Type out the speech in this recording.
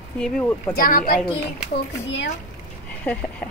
ये भी वो पता नहीं, जहाँ पर कील ठोक दिए हो।